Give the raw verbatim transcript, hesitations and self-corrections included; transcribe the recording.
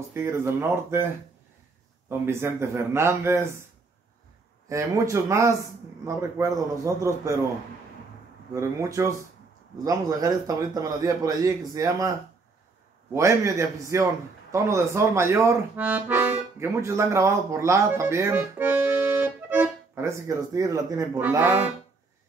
Los Tigres del Norte, don Vicente Fernández, eh, muchos más, no recuerdo los otros, pero, pero muchos. Les vamos a dejar esta bonita melodía por allí que se llama Bohemio de Afición, tono de sol mayor, que muchos la han grabado por la también. Parece que los Tigres la tienen por la.